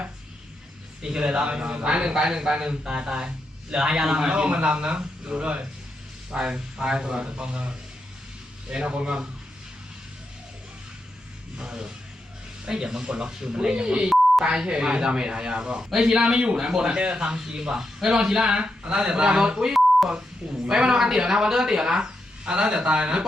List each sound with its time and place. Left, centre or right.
1.0 s a man's voice: right
6.3 s a man's voice: centre
8.7 s a man's voice: right
11.5 s a man's voice: centre